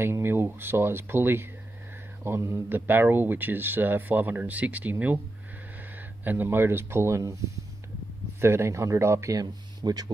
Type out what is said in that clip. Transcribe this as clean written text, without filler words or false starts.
Mil size pulley on the barrel, which is 560 mil, and the motor's pulling 1300 RPM, which